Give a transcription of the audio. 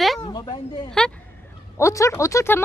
Zuma bende. Otur otur tamam.